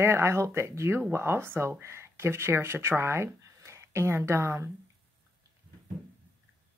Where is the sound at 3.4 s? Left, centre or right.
Right.